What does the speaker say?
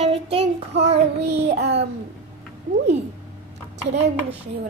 Everything Carly, today I'm going to show you what